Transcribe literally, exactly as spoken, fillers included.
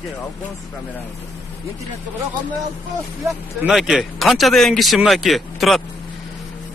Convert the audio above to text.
Алып коюңуз камераңызды. Интернетке. Бирок кандай алып коесуз, уят. Мынакей, канча деген киши мынакей турат.